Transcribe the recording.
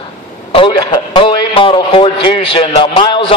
08 model Ford Fusion. The miles